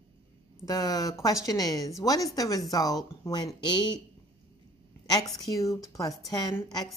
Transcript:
The question is, what is the result when 8x cubed plus 10x